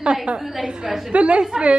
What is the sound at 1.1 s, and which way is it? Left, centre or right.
Speech, right.